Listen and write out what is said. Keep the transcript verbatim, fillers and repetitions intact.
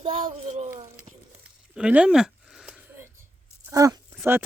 Daha güzel olanınkinden. Öyle mi? Evet. Al. Zaten.